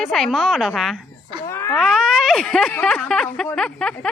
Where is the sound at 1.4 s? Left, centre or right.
Centre.